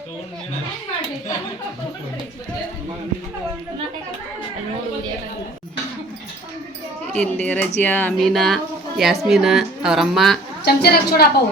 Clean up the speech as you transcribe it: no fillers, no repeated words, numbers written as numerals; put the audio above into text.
ಇಲ್ಲಿ ರಜಿಯಾ, ಅಮೀನಾ, ಯಾಸ್ಮೀನ ಅವರಮ್ಮ. ಚಮಚ.